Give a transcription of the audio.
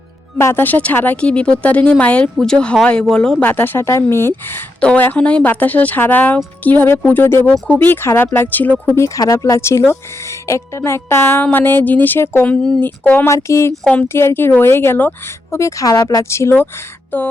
বাতাসা ছাড়া কি বিপত্তারিণী মায়ের পুজো হয় বলো? বাতাসাটা মেন। তো এখন আমি বাতাসা ছাড়া কিভাবে পুজো দেব, খুবই খারাপ লাগছিল, খুবই খারাপ লাগছিল। একটা না একটা মানে জিনিসের কম কম আর কি, কমতি আর কি রয়ে গেল, খুবই খারাপ লাগছিল। তো।